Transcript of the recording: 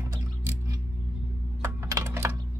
(no speech)